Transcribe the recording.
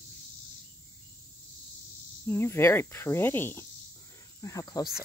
You're very pretty. How close.